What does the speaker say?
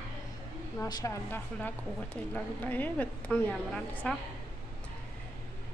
ማሻአላህ ላ ቁወተ ኢላ ቢላህ። ይሄ በጣም ያምራል።